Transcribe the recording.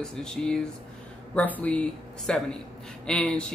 And she is roughly 70. And she